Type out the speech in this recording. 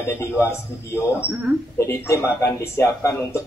Di luar studio. Jadi tim akan disiapkan untuk